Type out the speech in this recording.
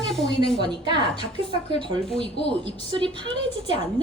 보이는 거니까 다크서클 덜 보이고 입술이 파래지지 않는.